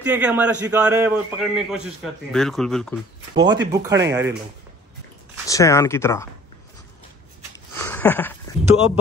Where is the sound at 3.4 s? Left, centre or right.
Centre.